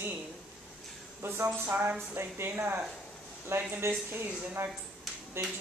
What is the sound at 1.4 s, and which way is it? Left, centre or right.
Speech, right.